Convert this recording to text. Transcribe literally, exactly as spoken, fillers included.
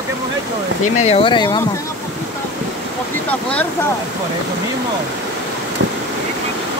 Sí, media hora llevamos. Poquita, poquita fuerza. Por eso mismo.